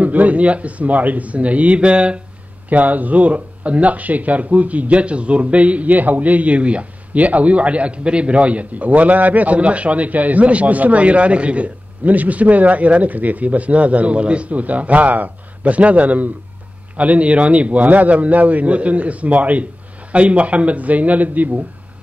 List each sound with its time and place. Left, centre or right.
0.0 s speech: right
2.7 s speech: right